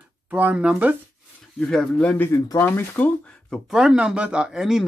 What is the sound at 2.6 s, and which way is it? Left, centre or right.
Speech, left.